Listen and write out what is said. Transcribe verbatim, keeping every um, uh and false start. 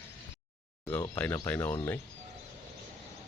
పైన పైన ఉన్నాయి.